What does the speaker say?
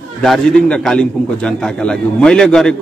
दार्जिलिङ र कालिम्पोङको जनताका लागि मैले गरेको।